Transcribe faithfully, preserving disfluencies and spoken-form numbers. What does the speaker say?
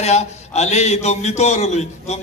Aleii Domnitorului.